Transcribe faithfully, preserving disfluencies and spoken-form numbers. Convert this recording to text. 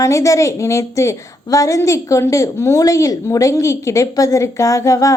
மனிதரை நினைத்து வருந்தி கொண்டு மூலையில் முடங்கி கிடப்பதற்காகவா?